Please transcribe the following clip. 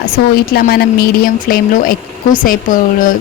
So ఇట్లా మనం medium ఫ్లేమ్లో ఎక్కువసేపు.